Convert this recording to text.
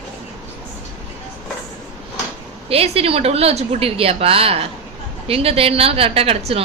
AC ரிமோட்டை உள்ளே வச்சு பூட்டிருக்கியாப்பா? எங்கே தேடினாலும் கரெக்டாக கிடச்சிரும்.